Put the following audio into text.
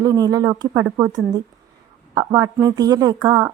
నీళ్ళలోకి పడిపోతుంది. వాటిని తీయలేక.